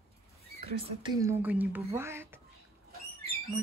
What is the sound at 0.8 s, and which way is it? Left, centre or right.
Speech, centre.